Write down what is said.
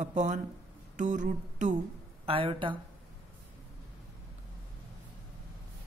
Upon 2 root 2 iota.